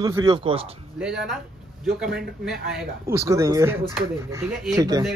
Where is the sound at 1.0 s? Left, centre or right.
Centre.